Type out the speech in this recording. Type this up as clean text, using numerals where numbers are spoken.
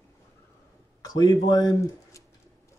Cleveland.